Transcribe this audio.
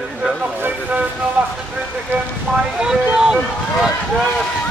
Nog steeds 028 en Mike.